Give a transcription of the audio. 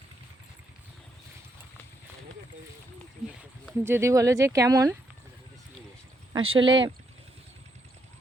যদি বলো যে কেমন, আসলে।